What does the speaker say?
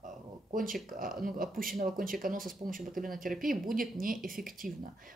опущенного кончика носа с помощью ботулинотерапии будет неэффективно.